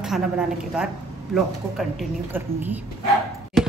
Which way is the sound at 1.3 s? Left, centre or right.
Centre.